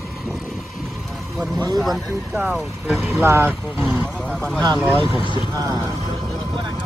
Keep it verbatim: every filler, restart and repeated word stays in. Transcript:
วันนี้วันที่ เก้า ตุลาคม สองพันห้าร้อยหกสิบห้า